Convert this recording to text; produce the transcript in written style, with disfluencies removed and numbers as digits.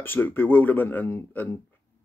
Absolute bewilderment and